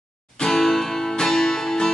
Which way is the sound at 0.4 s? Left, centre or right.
Centre.